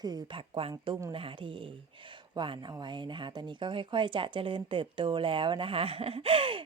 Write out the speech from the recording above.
คือผักกวางตุ้งนะคะที่ หว่านเอาไว้นะคะ ตอนนี้ก็ค่อยๆจะเจริญเติบโตแล้วนะคะ